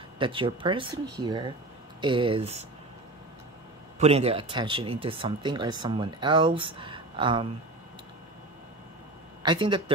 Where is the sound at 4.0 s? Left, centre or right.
Centre.